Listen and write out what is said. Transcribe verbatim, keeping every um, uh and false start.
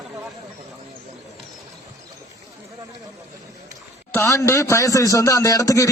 தாண்டி fire service வந்து அந்த இடத்துக்கு.